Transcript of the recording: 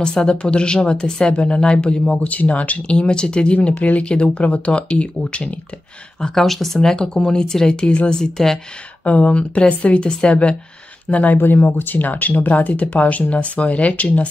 Sada podržavate sebe na najbolji mogući način i imaćete divne prilike da upravo to i učinite. A kao što sam rekla, komunicirajte, izlazite, predstavite sebe na najbolji mogući način. Obratite pažnju na svoje reči, na